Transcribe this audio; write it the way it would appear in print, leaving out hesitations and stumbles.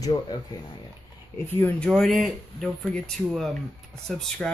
Okay, not yet. If you enjoyed it, don't forget to subscribe.